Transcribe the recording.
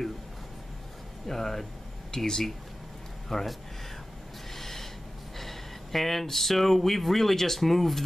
dz. All right. And so we've really just moved